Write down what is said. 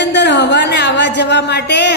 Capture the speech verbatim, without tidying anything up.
અંદર હવાને આવવા જવા માટે.